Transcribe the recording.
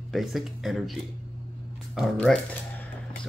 Basic Energy. All right, so